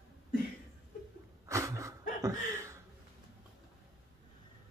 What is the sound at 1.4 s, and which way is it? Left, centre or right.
Dog, centre.